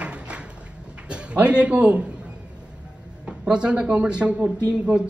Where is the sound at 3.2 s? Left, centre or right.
Right.